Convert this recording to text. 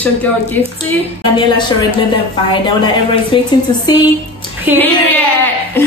Your girl Gifty. Daniela Shared Vibe, that everyone is waiting to see. Period.